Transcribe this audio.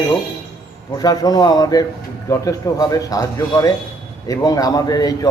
হোক, প্রশাসনও আমাদের যথেষ্টভাবে সাহায্য করে এবং আমাদের এই।